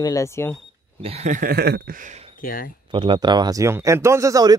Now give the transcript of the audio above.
Revelación. ¿Qué hay? Por la trabajación. Entonces ahorita.